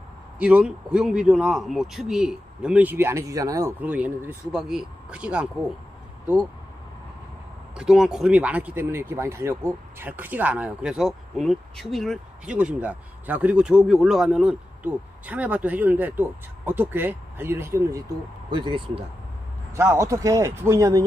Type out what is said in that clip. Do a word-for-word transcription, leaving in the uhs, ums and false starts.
이런 고형비료나 뭐 추비, 엽면시비 안 해주잖아요. 그러면 얘네들이 수박이 크지가 않고 또 그동안 거름이 많았기 때문에 이렇게 많이 달렸고 잘 크지가 않아요. 그래서 오늘 추비를 해준 것입니다. 자, 그리고 저기 올라가면은 또 참외밭도 해줬는데 또 어떻게 관리를 해줬는지 또 보여드리겠습니다. 자, 어떻게 주고 있냐면요.